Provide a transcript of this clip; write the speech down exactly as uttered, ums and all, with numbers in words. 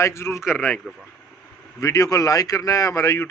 Like ज़रूर करना है, एक दफ़ा वीडियो को लाइक करना है हमारा। यूट्यूब।